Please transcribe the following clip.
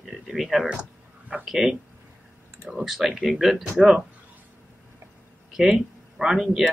Do we have it? Okay, it looks like we're good to go. Okay, running, yeah.